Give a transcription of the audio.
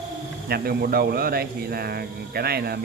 Nhặt được một đầu nữa ở đây thì là cái này là.